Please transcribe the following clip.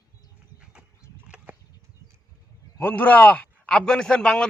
বন্ধুরা, আফগানিস্তান বাংলাদেশ।